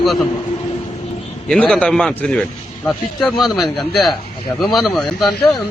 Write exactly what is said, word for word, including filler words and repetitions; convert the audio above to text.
కోసం. ఎందుకు అంత అభిమానం చిరంజీవి అంటే? నా పిచ్చి అభిమానం ఆయనకి, అంతే. అది అభిమానం ఎంత అంటే.